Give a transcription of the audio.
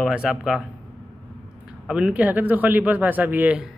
भाई साहब का। अब इनकी हरकत तो खाली बस भाई साहब ये।